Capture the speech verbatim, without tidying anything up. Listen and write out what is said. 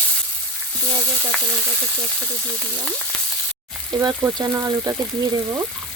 পেঁয়াজ আর কাঁচা লঙ্কা কুচি একসাথে দিয়ে দিলাম। এবার কোচানো আলুটাকে দিয়ে দেবো।